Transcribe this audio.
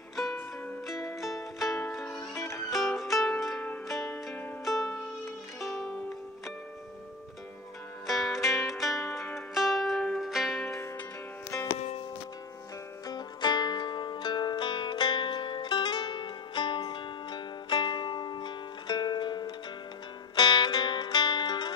(no speech)